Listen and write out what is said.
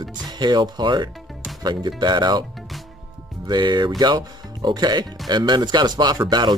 The tail part, if I can get that out. There we go. Okay, and then it's got a spot for Battle